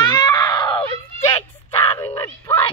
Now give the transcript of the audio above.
Ow! Stick stabbing my butt!